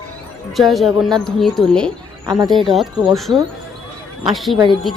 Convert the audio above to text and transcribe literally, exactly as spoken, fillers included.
জয় জগন্নাথ ধ্বনি তুলে আমাদের রথ ক্রমশ মাসির বাড়ির দিকে।